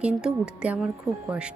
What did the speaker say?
কিন্তু উঠতে আমার খুব কষ্ট।